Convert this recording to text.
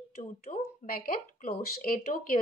2 2 bracket close। এইটো কি?